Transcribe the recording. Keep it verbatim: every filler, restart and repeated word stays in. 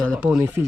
Але повний фільтр.